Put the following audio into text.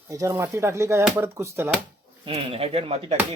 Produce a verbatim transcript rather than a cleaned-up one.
याच्यावर माती टाकली का ह्या परत कुचतला? हम्म, ह्याच्यात माती टाकली.